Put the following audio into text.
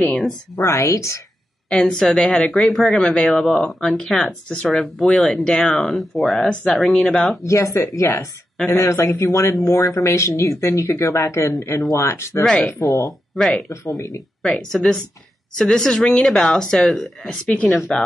Meetings. Right. And so they had a great program available on cats to sort of boil it down for us. Is that ringing a bell? Yes. Yes. Okay. And then it was like, if you wanted more information, then you could go back and watch the full meeting. Right. So this is ringing a bell. So speaking of